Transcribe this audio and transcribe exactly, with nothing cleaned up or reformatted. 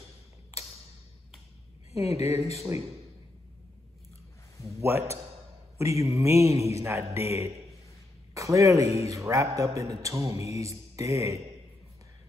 He ain't dead, he's asleep. What? What do you mean he's not dead? Clearly he's wrapped up in the tomb. He's dead.